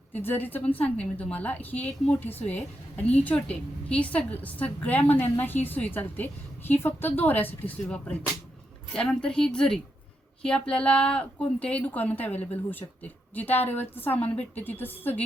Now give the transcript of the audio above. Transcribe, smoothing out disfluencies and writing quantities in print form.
ती जरीचं पण सांगते मी तुम्हाला. ही एक मोठी सुई आहे आणि ही छोटी आहे. ही सगळ्या मण्यांना ही सुई चालते. ही फक्त दोऱ्यासाठी सुई वापरायची. त्यानंतर ही जरी, ही आपल्याला कोणत्याही दुकानात अवेलेबल होऊ शकते. जिथे आरीवर्कचं सामान भेटते तिथं सगळी.